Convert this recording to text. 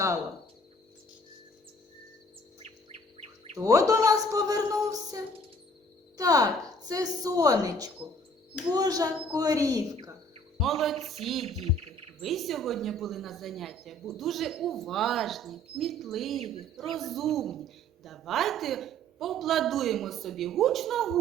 Хто до нас повернувся? Так, це сонечко, Божа корівка. Молодці, діти! Ви сьогодні були на заняття дуже уважні, кмітливі, розумні. Давайте поаплодуємо собі гучно.